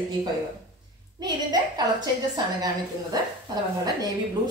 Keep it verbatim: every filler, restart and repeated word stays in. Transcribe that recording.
Eighty five. ഇനി ഇതിന്റെ colour changes ആണ് കാണിക്കുന്നത്. നല്ല ഭംഗിയുള്ള നേവി ബ്ലൂ.